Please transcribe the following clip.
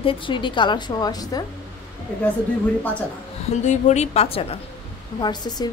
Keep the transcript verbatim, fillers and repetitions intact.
Three D colour সহ আসছে। এটা আছে দুই ভরি পাঁচ আনা। দুই ভরি পাঁচ আনা ভার্সেসের।